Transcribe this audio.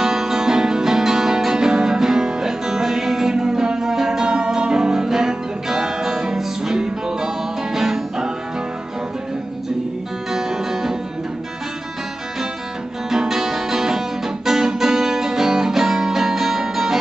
Let the rain run right on, let the clouds sweep along. I'm in deep river blue.